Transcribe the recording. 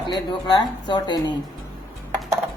એટલે ઢોકળા ચોટે નહીં.